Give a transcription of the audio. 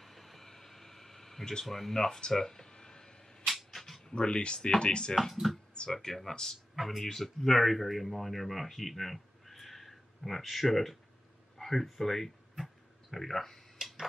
We just want enough to release the adhesive. So again, I'm going to use a very, very minor amount of heat now, and that should hopefully, there we go.